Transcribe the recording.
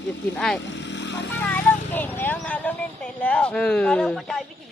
อย่ากินไอ้ ตอนนี้นายเริ่มเก่งแล้วนายเริ่มเล่นเป็นแล้ว เออ นายเริ่มเข้าใจวิถี